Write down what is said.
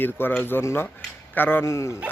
করার জন্য, কারণ।